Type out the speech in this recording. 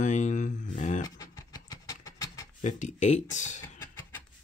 Nah. 58.